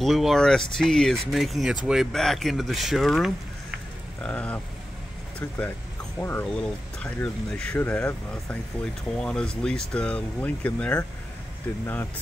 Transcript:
Blue RST is making its way back into the showroom. Took that corner a little tighter than they should have. Thankfully, Tawana's leased a Lincoln there. Did not